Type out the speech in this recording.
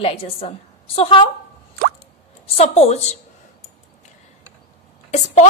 Fertilization. So how? Suppose sperm